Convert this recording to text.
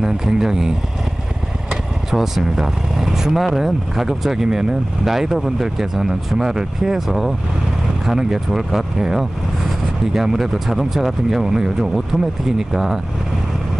굉장히 좋았습니다. 주말은 가급적이면은 라이더 분들께서는 주말을 피해서 가는 게 좋을 것 같아요. 이게 아무래도 자동차 같은 경우는 요즘 오토매틱이니까.